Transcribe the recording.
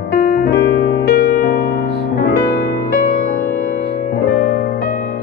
(no speech)